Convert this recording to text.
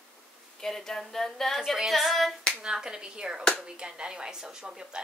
Get it done, done, done, get it done. Not going to be here over the weekend anyway, so she won't be able to.